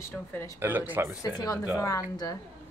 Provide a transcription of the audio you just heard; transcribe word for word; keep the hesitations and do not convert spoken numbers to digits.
Finished It looks like we're sitting in the sitting on the dark. veranda.